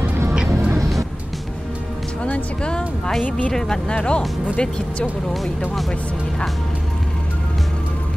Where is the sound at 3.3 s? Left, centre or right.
Left.